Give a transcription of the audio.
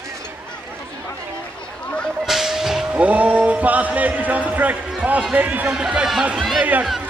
Oh, fast ladies on the track. Fast ladies on the track. Maat React.